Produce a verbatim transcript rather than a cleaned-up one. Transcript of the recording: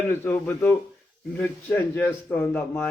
చూపుతూ నృత్యం చేస్తోందమ్మాయి.